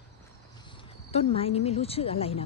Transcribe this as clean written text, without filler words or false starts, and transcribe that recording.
ต้นไม้นี้ไม่รู้ชื่ออะไรนะ